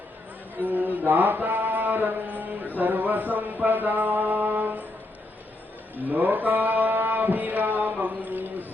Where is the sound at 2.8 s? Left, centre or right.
Right.